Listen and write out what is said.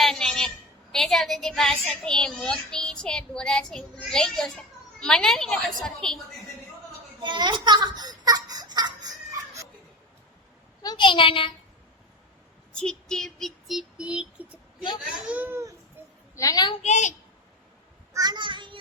અને તેજલ દીદી પાસેથી મોતી છે, દોરા છે, એવું બધું લઈ ગયો છે. મનાવીને તો સરખી. શું કે નાના? છીટી પીટી પી. નાના, હું કે?